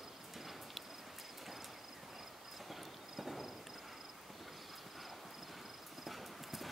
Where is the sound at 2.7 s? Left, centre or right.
Centre.